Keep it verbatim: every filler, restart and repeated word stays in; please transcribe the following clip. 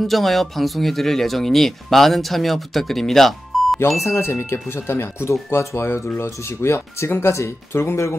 선정하여 방송해드릴 예정이니 많은 참여 부탁드립니다. 영상을 재밌게 보셨다면 구독과 좋아요 눌러주시고요. 지금까지 돌곰별곰.